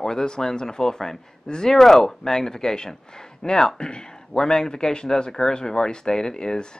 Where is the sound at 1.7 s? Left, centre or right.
Centre.